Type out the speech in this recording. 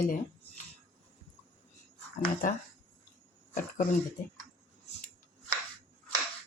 आणि आता कट करून घेते.